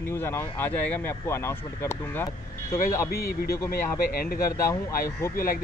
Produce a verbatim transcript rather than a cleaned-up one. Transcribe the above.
News announce आ जाएगा, मैं आपको अनाउंसमेंट कर दूंगा। तो गाइस अभी वीडियो को मैं यहाँ पे एंड करता हूँ। I hope you like.